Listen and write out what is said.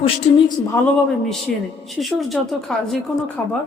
পুষ্টিমিক্স ভালোভাবে মিশিয়ে নিন। শিশুর যত যে কোনো খাবার।